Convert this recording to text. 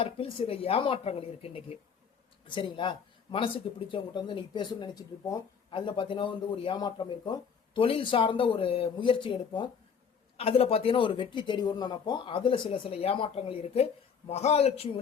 எதிர்பார்ப்பில் சில ஏமாற்றங்கள் இருக்குது இன்னைக்கு. சரிங்களா? மனசுக்கு பிடிச்சவங்ககிட்ட வந்து இன்னைக்கு பேசணும்னு நினச்சிட்டு இருப்போம். அதில் பார்த்தீங்கன்னா வந்து ஒரு ஏமாற்றம் இருக்கும். தொழில் சார்ந்த ஒரு முயற்சி எடுப்போம். அதில் பார்த்தீங்கன்னா ஒரு வெற்றி தேடி வரும்னு நினைப்போம். அதில் சில சில ஏமாற்றங்கள் இருக்குது. மகாலட்சுமி.